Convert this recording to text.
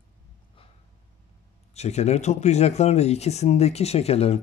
Şekerleri toplayacaklar ve ikisindeki şekerlerin